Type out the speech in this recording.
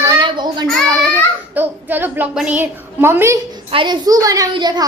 મને બહુ કંટાળો આવે છે, તો ચલો બ્લોગ બનાવીએ. મમ્મી, આજે શું બનાવ્યું છે?